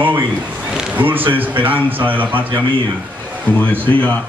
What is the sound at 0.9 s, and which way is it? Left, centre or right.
A man's voice, right.